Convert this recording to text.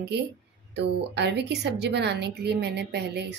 तो अरवी की सब्ज़ी बनाने के लिए मैंने पहले।